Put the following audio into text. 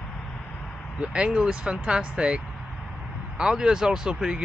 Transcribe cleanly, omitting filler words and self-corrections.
The angle is fantastic. Audio is also pretty good.